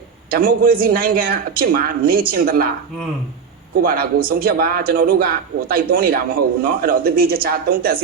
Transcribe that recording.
ဒီမိုကရေစီနိုင်ငံအဖြစ်မှာနေချင်သလား။ ကိုယ့်ဘာသာကိုဆုံးဖြတ်ပါ။ကျွန်တော်တို့ကဟိုတိုက်တွန်းနေတာမဟုတ်ဘူးနော်အဲ့တော့သေသေချာချာသုံးသပ်။